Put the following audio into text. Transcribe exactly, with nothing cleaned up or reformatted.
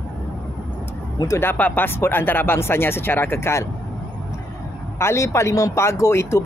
Untuk dapat pasport antarabangsanya secara kekal. Ahli Parlimen Pagoh itu.